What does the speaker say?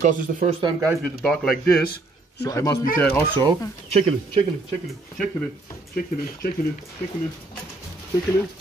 Because it's the first time, guys, with a dog like this, so I must be there also. Çekilin, çekilin, çekilin, çekilin, çekilin, çekilin, çekilin, çekilin.